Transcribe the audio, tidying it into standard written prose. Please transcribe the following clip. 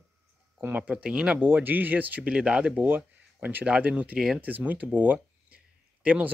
com uma proteína boa, digestibilidade boa, quantidade de nutrientes muito boa. Temos